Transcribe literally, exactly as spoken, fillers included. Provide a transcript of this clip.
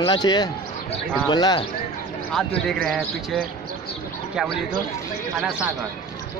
बोलना चाहिए, हाँ। बोलना है। आप जो देख रहे हैं पीछे क्या बोलिए तो अना सागर।